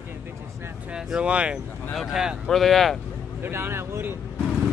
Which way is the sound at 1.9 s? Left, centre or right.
Centre.